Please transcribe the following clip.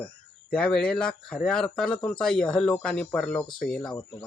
त्यावेळेला खऱ्या अर्थानं तुमचा यहलोक आणि परलोक सुहेला होतो.